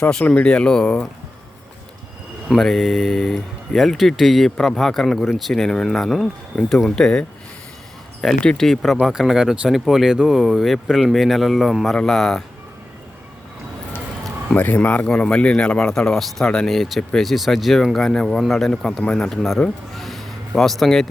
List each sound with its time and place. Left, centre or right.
0.0 s speech: centre
2.6 s speech: centre
14.5 s speech: left; by 17.0 s centre
17.0 s speech: centre
17.2 s speech: centre
19.0 s speech: centre
19.3 s speech: centre